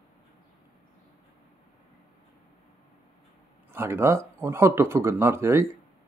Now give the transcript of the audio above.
هكذا، ونحطه فوق النار تاعي.